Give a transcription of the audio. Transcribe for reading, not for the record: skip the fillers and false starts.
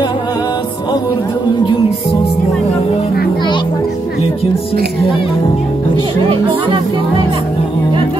Sovurdim gul so'zlarni, lekin sizga bir shirin so'z.